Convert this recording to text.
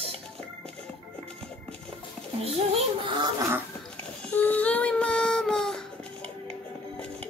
Zoo-Wee Mama! Zoo-Wee Mama!